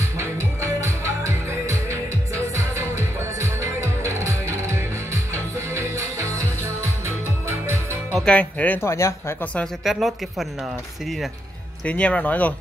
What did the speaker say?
Ok, để điện thoại nhá. Đấy, còn sau sẽ test nốt cái phần CD này. Thì như em đã nói rồi.